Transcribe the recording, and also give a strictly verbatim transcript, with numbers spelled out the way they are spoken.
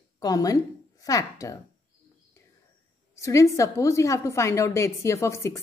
common factor. Students, suppose you have to find out the H C F of six.